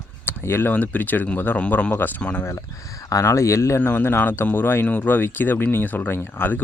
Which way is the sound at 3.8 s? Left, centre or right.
Left.